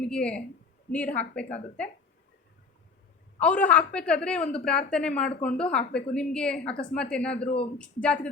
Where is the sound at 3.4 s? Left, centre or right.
Centre.